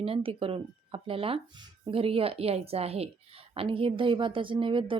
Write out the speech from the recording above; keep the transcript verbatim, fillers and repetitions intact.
विनंती करून आपल्याला घरी या यायचं आहे. आणि हे दहीभाताचे नैवेद्य.